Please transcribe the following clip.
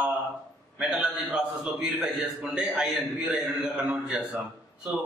Metallurgy process లో purify చేసుకుంటే iron, pure iron గా కన్వర్ట్ చేస్తాం. సో